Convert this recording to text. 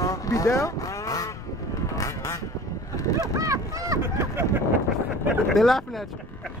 You be down? They're laughing at you.